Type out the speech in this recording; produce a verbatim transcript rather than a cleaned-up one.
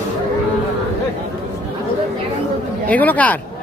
এগুলো কার?